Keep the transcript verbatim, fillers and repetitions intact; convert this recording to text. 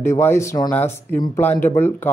Device known as implantable.